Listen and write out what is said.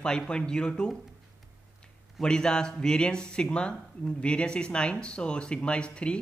5.02. What is the variance? Sigma. Variance is 9, so sigma is 3.